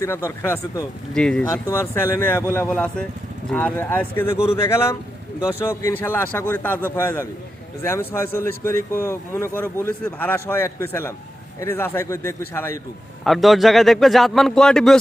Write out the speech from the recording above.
চেনার দরকার আছে তো। জি জি আর তোমার চ্যানেলে অ্যাভেলেবল আছে। আর আজকে যে গরু দেখালাম দর্শক ইনশাল্লাহ আশা করি তাজব হয়ে যাবে। যে আমি 46 করি মনে করো বলেছি ভাড়া সহ অ্যাড করেছিলাম, এটা যাচাই করে দেখবি সারা ইউটিউব। আর 10 জায়গায় দেখবে জাতমান কোয়ালিটি।